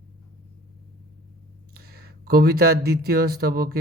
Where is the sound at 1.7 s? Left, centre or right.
Right.